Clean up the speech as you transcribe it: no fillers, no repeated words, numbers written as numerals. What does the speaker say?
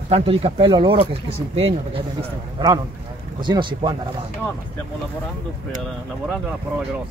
Tanto di cappello a loro che si impegnano, perché abbiamo visto, però così non si può andare avanti. No, ma stiamo lavorando è una parola grossa.